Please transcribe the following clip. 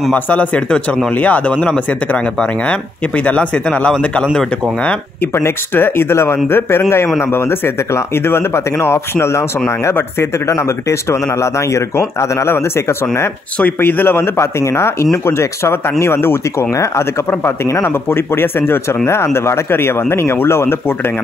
மசாலாஸ் எடுத்து வச்சிருந்தோம் இல்லையா, அதை வந்து நம்ம சேர்த்துக்கிறாங்க பாருங்க. இப்போ இதெல்லாம் சேர்த்து நல்லா வந்து கலந்து விட்டுக்கோங்க. இப்போ நெக்ஸ்ட்டு இதில் வந்து பெருங்காயம் நம்ம வந்து சேர்த்துக்கலாம். இது வந்து பார்த்தீங்கன்னா ஆப்ஷனல் தான் சொன்னாங்க, பட் சேர்த்துக்கிட்டா நமக்கு டேஸ்ட் வந்து நல்லா தான் இருக்கும், அதனால் வந்து சேர்க்க சொன்னேன். ஸோ இப்போ இதில் வந்து பார்த்தீங்கன்னா இன்னும் கொஞ்சம் எக்ஸ்ட்ராவாக தண்ணி வந்து ஊற்றிக்கோங்க. அதுக்கப்புறம் பார்த்தீங்கன்னா நம்ம பொடி பொடியாக செஞ்சு வச்சிருந்த அந்த வடகறியை வந்து நீங்கள் உள்ளே வந்து போட்டுடுங்க.